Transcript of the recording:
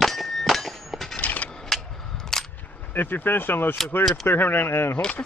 If you're finished, unload, show clear. If clear, hammer down and holster.